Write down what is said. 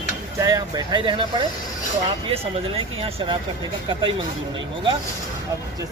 चाहे आप बैठा ही रहना पड़े, तो आप ये समझ लें कि यहाँ शराब का ठेका कतई मंजूर नहीं होगा। अब।